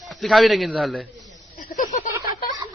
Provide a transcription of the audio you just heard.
তুই খাবি না কিন্তু তাহলে।